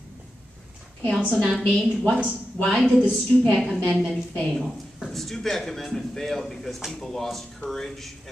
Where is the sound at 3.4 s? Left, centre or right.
Centre.